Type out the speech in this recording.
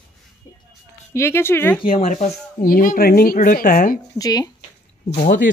ये क्या चीज़ है? एक ये हमारे पास new trending product है जी, बहुत ही।